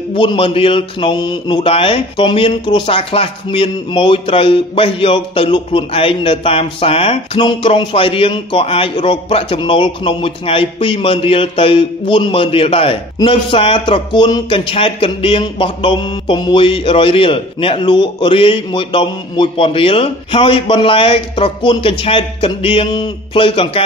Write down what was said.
40000 រៀលក្នុងនោះដែរក៏មានគ្រួសារខ្លះគ្មានម៉ូយត្រូវបេះយកទៅលក់ខ្លួនឯងនៅតាមផ្សារក្នុងក្រុងស្វាយរៀងក៏អាចរកប្រាក់ចំណូលក្នុងមួយថ្ងៃ 20000 រៀលទៅ 40000 រៀលដែរ។ នៅផ្សារត្រកួនកញ្ឆែតកណ្ដៀងបោះដុំ600 រៀលអ្នកលក់រាយមួយដុំ1000 រៀលហើយបន្លែត្រកួនកញ្ឆែតកណ្ដៀងផ្លូវកង្កែ។